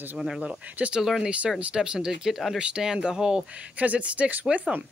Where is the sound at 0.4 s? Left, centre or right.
Right.